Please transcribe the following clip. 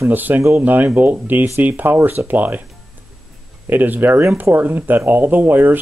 From a single 9-volt DC power supply. It is very important that all the wires